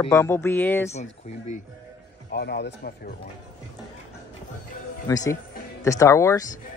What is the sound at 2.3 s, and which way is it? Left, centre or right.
Speech, left.